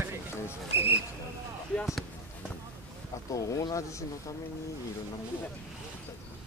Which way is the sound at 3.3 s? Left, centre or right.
Left.